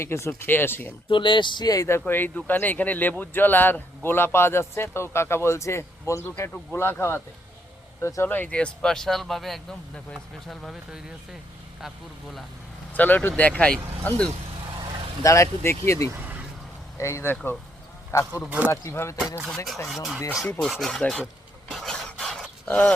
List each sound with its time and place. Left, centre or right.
0.0 s speech: left
1.1 s speech: left
1.6 s speech: left
1.9 s speech: left
8.3 s speech: centre
12.9 s speech: left
15.2 s speech: left
18.4 s speech: centre
18.7 s speech: left
19.9 s speech: centre
21.7 s a sound: centre